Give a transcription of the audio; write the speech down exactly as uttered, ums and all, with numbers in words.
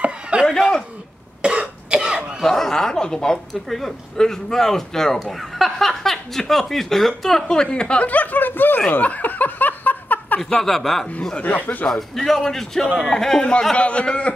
Here it goes. Bad. Not so bad. It's pretty good. It smells terrible. Joey's throwing up. It's actually good. It's not that bad. You got fish eyes. You got one just chilling on your head. Oh my god, look at this.